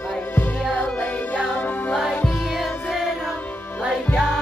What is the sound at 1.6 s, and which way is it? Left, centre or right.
Music, left.